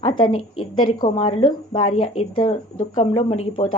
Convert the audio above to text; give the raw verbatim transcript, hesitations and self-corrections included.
అతని ఇద్దరి కుమారులు, భార్య ఇద్దరు దుఃఖంలో మునిగిపోతారు.